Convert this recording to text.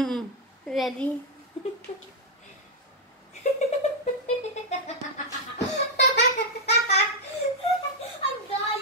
Ready?